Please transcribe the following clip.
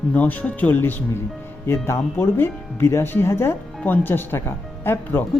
940 মিলি। এর দাম পড়বে 82,050 টাকা অ্যাপ্রক্স।